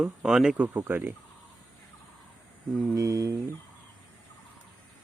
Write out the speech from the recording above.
অনেক উপকারী। নি।